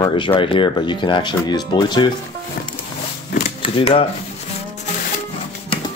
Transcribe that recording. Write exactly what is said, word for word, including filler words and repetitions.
Is right here, but you can actually use Bluetooth to do that.